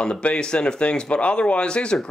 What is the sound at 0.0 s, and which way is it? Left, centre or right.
Speech, left.